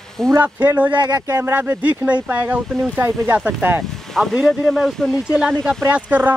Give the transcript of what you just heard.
पूरा फेल हो जाएगा, कैमरा में दिख नहीं पाएगा, उतनी ऊंचाई पे जा सकता है। अब धीरे धीरे मैं उसको नीचे लाने का प्रयास कर रहा।